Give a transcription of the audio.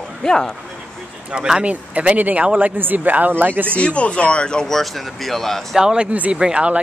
Yeah. I mean, if anything, I would like to see. The Evozars are worse than the BLS. I would like to see bring. I would like.